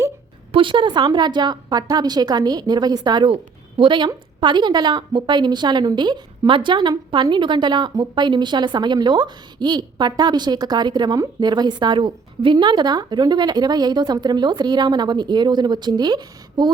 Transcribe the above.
పుష్కర సామ్రాజ్య పట్టాభిషేకాన్ని నిర్వహిస్తారు. ఉదయం 10:30 నుండి మధ్యాహ్నం 12:30 సమయంలో ఈ పట్టాభిషేక కార్యక్రమం నిర్వహిస్తారు. విన్నారు కదా, 2025 సంవత్సరంలో శ్రీరామనవమి ఏ రోజున వచ్చింది?